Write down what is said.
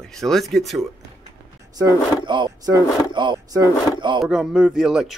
So let's get to it. We're going to move the electronics.